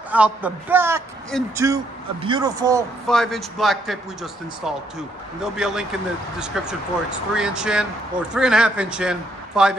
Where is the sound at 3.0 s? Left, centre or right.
Centre.